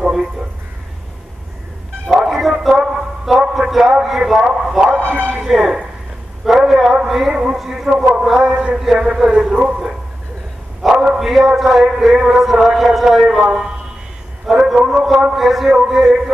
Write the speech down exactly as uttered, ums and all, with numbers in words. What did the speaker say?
पवित्र। बाकी तो तप तप त्याग ये बात बात की चीजें हैं। पहले आदमी उन चीजों को अपनाए जिनकी हमें पहले जरूरत है। अब पिया चाहे प्रेम रस राख्या चाहे वहां, अरे दोनों काम कैसे हो गए? एक।